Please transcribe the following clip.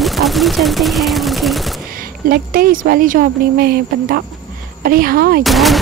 अब भी चलते हैं आगे। लगता है इस वाली झोपड़ी में है बंदा। अरे हाँ यार।